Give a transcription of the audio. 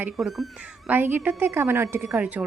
കൊടുക്കും. വൈകിട്ടത്തേക്ക് അവൻ ഒറ്റയ്ക്ക് കഴിച്ചോളും.